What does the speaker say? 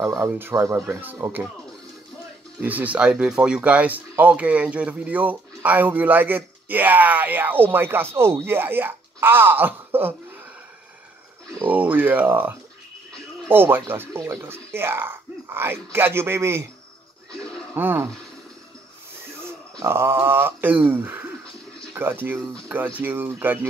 I will try my best. Okay. This is I do it for you guys. Okay, enjoy the video. I hope you like it. Yeah, yeah. Oh my gosh. Oh yeah, yeah. Ah. Oh yeah. Oh my gosh. Oh my gosh. Yeah. I got you, baby. Ooh. Got you, got you, got you.